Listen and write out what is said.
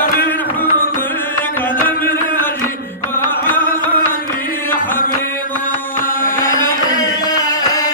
من حبك.